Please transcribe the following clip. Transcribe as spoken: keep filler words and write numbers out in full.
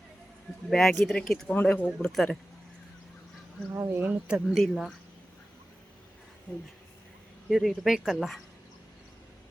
ಬ್ಯಾಗಿದ್ರೆ ಕಿತ್ಕೊಂಡೇ ಹೋಗ್ಬಿಡ್ತಾರೆ. ನಾವೇನು ತಂದಿಲ್ಲ. ಇವರು ಇರಬೇಕಲ್ಲ.